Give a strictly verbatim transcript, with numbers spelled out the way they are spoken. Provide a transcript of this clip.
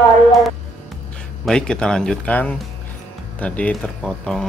Baik, kita lanjutkan. Tadi terpotong.